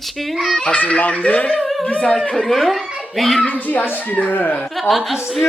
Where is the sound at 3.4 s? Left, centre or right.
Left.